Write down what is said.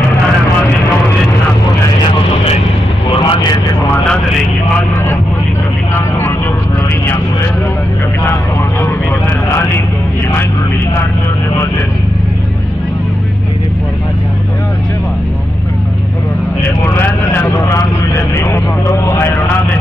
Bazei 90 Transport Aerian Otopeni. Formația este comandată de echipajul compus din capitan comandorul Florin Iacovescu, capitan comandorul Cornel Lali și maestrul militar George Băltescu. Evoluează deasupra Arcului de Triumf două aeronave.